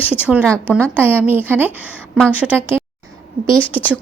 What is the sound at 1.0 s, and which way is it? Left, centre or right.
Speech, centre.